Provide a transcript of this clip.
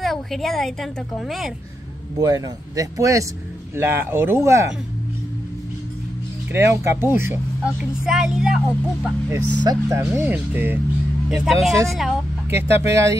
Agujereada de tanto comer. Bueno, después la oruga crea un capullo. O crisálida o pupa. Exactamente. Que está pegado en la hoja. Que está pegadito.